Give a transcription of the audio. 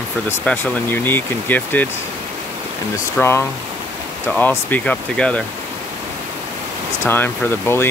For the special and unique and gifted and the strong to all speak up together. It's time for the bully.